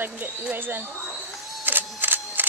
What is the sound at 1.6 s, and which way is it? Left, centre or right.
Single-lens reflex camera, right.